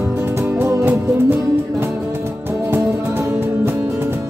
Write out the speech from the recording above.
Oleh sementara orang.